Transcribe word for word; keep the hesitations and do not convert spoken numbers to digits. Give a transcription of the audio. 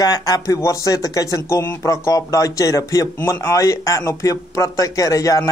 ការអភិវឌ្ឍសេដ្ឋកិច្ចសង្គមប្រកបដោយចីរភាព មិនឲ្យអនុភាពប្រតិកិរិយា។